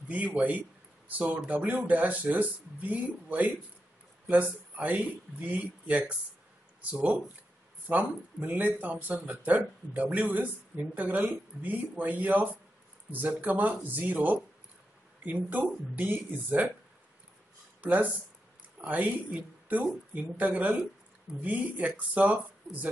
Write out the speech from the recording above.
Vy. So W dash is Vy plus IVX. So from Milne-Thomson method, W is integral Vy of z comma 0 into dz plus I into integral Vx of z